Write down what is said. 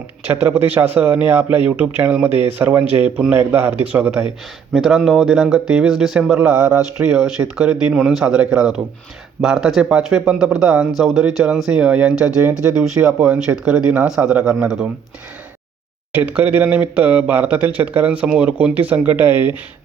छत्रपती शासन या आपल्या यूट्यूब चॅनलमध्ये सर्वांचे पुन्हा एकदा हार्दिक स्वागत आहे. मित्रांनो, दिनांक 23 डिसेंबरला राष्ट्रीय शेतकरी दिन म्हणून साजरा केला जातो. भारताचे पाचवे पंतप्रधान चौधरी चरणसिंह यांच्या जयंतीच्या दिवशी आपण शेतकरी दिन हा साजरा करण्यात येतो. शेतकरी दिनानिमित्त भारतातील शेतकऱ्यांसमोर कोणती संकटे आहे?